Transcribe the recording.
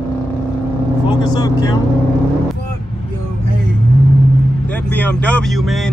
Focus up, camera. Fuck, yo, hey. That BMW, man.